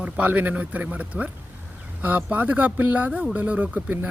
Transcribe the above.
ஒரு பால்வினை நோய்த்துறை மருத்துவர். பாதுகாப்பில்லாத உடலுறவுக்கு பின்னாடி.